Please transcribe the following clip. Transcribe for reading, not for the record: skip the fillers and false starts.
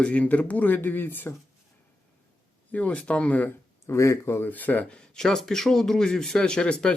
Ось гіндербурги, дивіться. І ось там ми виклали. Все. Час пішов, друзі, все, через 5.